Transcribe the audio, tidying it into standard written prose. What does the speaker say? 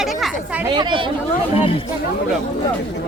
সাইডে।